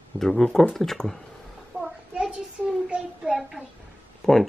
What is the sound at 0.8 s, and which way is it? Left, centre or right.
Speech, centre.